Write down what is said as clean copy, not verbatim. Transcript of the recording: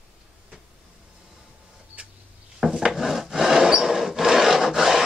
(no speech)